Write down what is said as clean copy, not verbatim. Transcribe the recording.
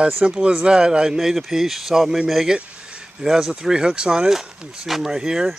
As simple as that. I made a piece. You saw me make it. It has the three hooks on it. You can see them right here.